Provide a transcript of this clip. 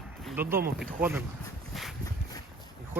Додому підходимо. І